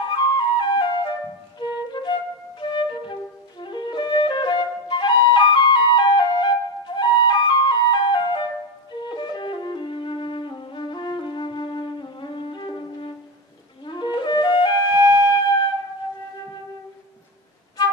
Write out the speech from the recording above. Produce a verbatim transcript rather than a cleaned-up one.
(no speech)